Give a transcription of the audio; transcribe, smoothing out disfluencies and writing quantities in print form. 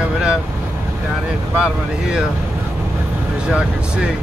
Coming up down here at the bottom of the hill, as y'all can see.